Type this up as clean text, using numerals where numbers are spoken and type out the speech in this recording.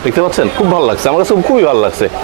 দেখতে পাচ্ছেন, খুব ভালো লাগছে, আমার কাছে খুবই ভালো লাগছে।